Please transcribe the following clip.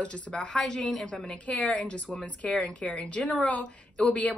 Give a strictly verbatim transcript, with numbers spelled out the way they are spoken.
Just about hygiene and feminine care and just women's care and care in general. It will be able